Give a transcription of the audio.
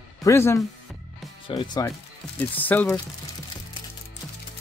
Prism. So it's like, it's silver.